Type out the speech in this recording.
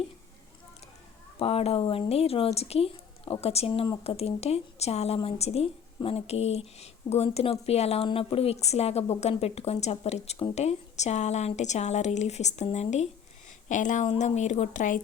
పాడవండి. రోజుకి ఒక చిన్న ముక్క తింటే చాలా మంచిది. మనకి గొంతు నొప్పి అలా ఉన్నప్పుడు విక్స్ లాగా బుగ్గను పెట్టుకొని చప్పరించుకుంటే చాలా అంటే చాలా రిలీఫ్ ఇస్తుందండి. ఎలా ఉందో మీరు కూడా ట్రై.